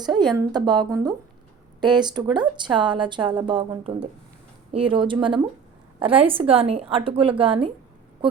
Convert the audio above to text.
ఎంత బాగుందో, టేస్ట్ కూడా చాలా చాలా బాగుంటుంది. ఈరోజు మనము రైస్ కానీ అటుకులు కానీ.